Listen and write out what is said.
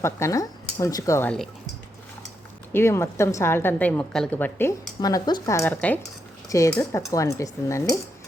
పక్కన ఉంచుకోవాలి. ఇవి మొత్తం సాల్ట్ అంతా ఈ ముక్కలకి బట్టి మనకు కాకరకాయ చేదు తక్కువ అనిపిస్తుందండి.